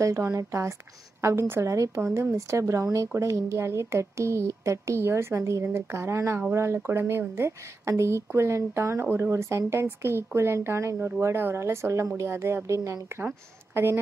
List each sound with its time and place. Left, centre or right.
0.0 s speech: right
13.7 s speech: right